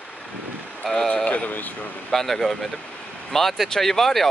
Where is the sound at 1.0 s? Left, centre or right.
Left.